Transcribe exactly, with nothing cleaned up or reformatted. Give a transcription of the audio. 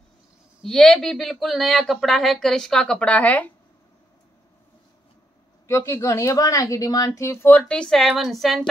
ये भी बिल्कुल नया कपड़ा है, क्रिश का कपड़ा है, क्योंकि घनी बाणा की डिमांड थी। Forty seven.